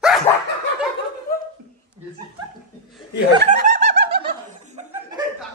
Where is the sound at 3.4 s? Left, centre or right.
Right.